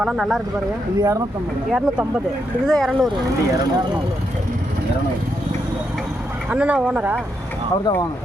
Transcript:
பழம் நல்லா இருக்கு பாருங்க. இது 250. 250. இதுதான் 200. இது 200. 200. அண்ணனா ஓனரா? அவர் தான் வாங்க.